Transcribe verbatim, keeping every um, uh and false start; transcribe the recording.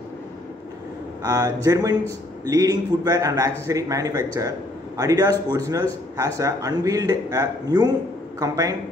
Uh, Germany's leading footwear and accessory manufacturer Adidas Originals has uh, unveiled a new campaign.